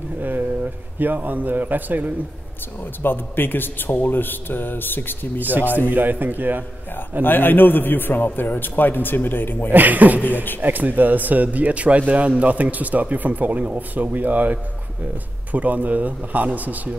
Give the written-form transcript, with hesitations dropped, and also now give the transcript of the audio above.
Here on the Refshaleøen. So it's about the biggest, tallest 60 meter high. 60 meter, I think, yeah. Yeah, and I know the view from up there. It's quite intimidating when you look over the edge. Actually, there's the edge right there and nothing to stop you from falling off. So we are put on the harnesses here.